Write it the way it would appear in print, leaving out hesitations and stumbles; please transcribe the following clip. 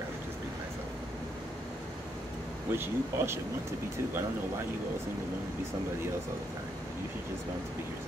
I would just be myself. Which you all should want to be too. I don't know why you all seem to want to be somebody else all the time. You should just want to be yourself.